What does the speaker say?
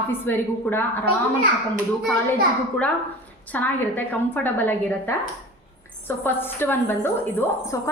Office ವೇರಿಗೂ ಕೂಡ ಆರಾಮಾಗಿ ಹಾಕೊಬೋದು, ಕಾಲೇಜಿಗೂ ಕೂಡ ಚೆನ್ನಾಗಿರುತ್ತೆ, ಕಂಫರ್ಟಬಲ್ ಆಗಿರುತ್ತೆ. So first one ಬಂದು ಇದು. ಸೊ.